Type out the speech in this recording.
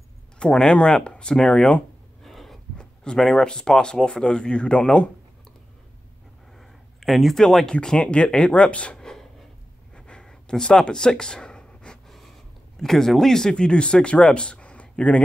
For an AMRAP scenario, as many reps as possible for those of you who don't know, and you feel like you can't get 8 reps, then stop at 6. Because at least if you do 6 reps, you're going to